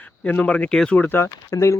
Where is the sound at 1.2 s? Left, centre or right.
Left.